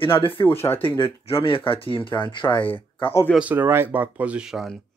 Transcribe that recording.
In the future, I think the Jamaica team can try, because obviously the right back position,